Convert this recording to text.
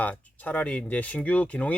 차라리 이제 신규 귀농인.